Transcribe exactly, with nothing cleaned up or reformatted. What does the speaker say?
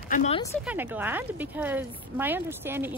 I'm honestly kind of glad because my understanding, you